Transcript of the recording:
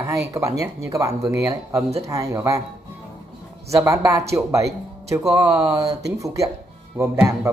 Hay các bạn nhé, như các bạn vừa nghe đấy, âm rất hay và vang. Giá bán 3,7 triệu, chưa có tính phụ kiện gồm đàn và.